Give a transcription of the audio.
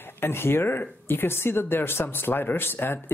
And here you can see that there are some sliders, and